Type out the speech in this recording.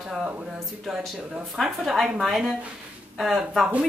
Oder Süddeutsche oder Frankfurter Allgemeine, warum